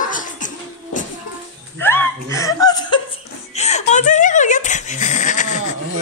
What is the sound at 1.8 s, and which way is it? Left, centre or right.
Speech, centre.